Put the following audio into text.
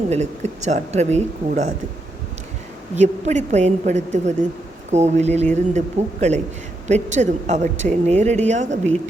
தெய்வங்களுக்கு சாற்றவே கூடாது. எப்படி பயன்படுத்துவது? கோவிலில் இருந்து பூக்களை பெற்றதும் அவற்றை நேரடியாக வீட்டில்.